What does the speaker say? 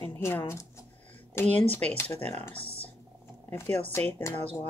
And heal the yin space within us. I feel safe in those waters.